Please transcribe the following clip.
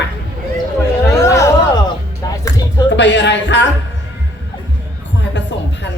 ได้สักทีเถอะ กระใบอะไรคะ ควายผสมพันธุ์